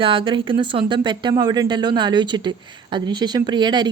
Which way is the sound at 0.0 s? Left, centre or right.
Right.